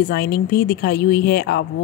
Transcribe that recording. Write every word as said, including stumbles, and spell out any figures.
Designing भी दिखाई हुई है, आप वो।